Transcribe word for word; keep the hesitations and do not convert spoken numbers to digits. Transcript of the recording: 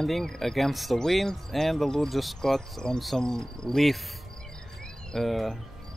Against the wind, and the lure just caught on some leaf uh,